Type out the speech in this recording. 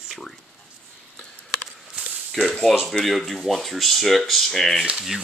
3. Okay, pause the video, do 1 through 6, and you